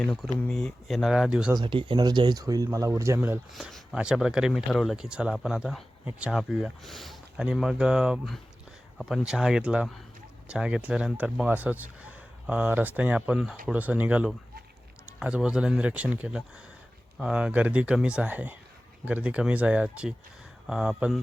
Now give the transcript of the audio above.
जेणेकरून मी येणाऱ्या दिवसासाठी एनर्जाईज होईल, मला ऊर्जा मिळेल. अशा प्रकारे मी ठरवलं की चला, आपण आता एक चहा पिऊया. आणि मग आपण चहा घेतला. चहा घेतल्यानंतर मग असंच रस्त्याने आपण थोडंसं निघालो. आजूबाजूला निरीक्षण केलं. गर्दी कमीच आहे, गर्दी कमीच आहे आजची, पण.